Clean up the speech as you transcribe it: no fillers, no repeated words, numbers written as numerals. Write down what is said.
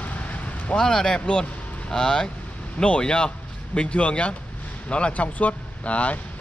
Quá là đẹp luôn. Đấy, nổi nhá. Bình thường nhá, nó là trong suốt. Đấy.